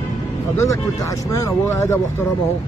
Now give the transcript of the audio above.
حضرتك كنت عشمان اهو، أدب واحترام اهو.